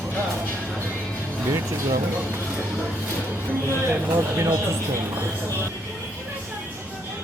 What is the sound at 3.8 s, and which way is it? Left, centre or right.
Speech, right.